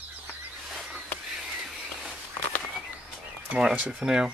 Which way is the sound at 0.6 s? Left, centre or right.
Centre.